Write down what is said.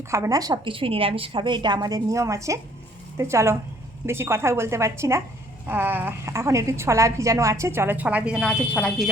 খাবে না, সব কিছুই নিরামিষ খাবে, এটা আমাদের নিয়ম আছে। তো চলো, বেশি কথাও বলতে পারছি না। এখন একটু ছোলা ভিজানো আছে, চলো ছোলা ভিজানো আছে, ছোলা ভিজা।